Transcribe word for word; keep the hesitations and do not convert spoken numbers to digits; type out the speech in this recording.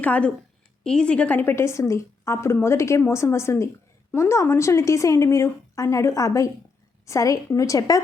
కాదు, ఈజీగా కనిపెట్టేస్తుంది. అప్పుడు మొదటికే మోసం వస్తుంది. ముందు ఆ మనుషుల్ని తీసేయండి మీరు అన్నాడు అభయ్. సరే, నువ్వు చెప్పావు.